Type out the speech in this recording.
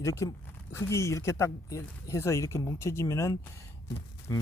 이렇게 흙이 이렇게 딱 해서 이렇게 뭉쳐지면은.